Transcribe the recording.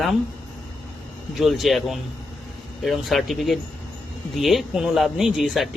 জ্বলছে এখন। এরকম সার্টিফিকেট দিয়ে কোনো লাভ নেই, যেই।